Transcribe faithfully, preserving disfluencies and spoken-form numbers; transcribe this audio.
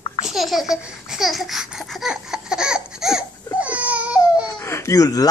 You.